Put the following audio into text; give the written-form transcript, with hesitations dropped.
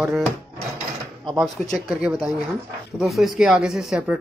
और अब आप इसको चेक करके बताएंगे हम। तो दोस्तों इसके आगे से सेपरेट।